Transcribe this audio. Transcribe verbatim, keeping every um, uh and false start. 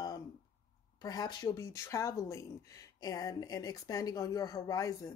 Um, perhaps you'll be traveling and, and expanding on your horizons.